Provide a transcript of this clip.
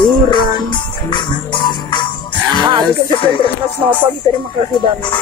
Kurang kenal. Nah, cukup sekian, terima kasih, selamat pagi, terima kasih dan.